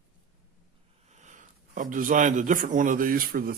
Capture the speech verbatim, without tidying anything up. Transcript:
I've designed a different one of these for the